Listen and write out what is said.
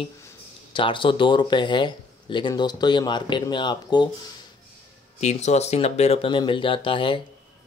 402 रुपये है, लेकिन दोस्तों ये मार्केट में आपको 380-90 रुपये में मिल जाता है।